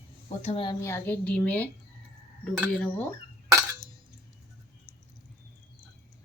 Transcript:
প্রথমে আমি আগে ডিমে ডুবিয়ে নেব।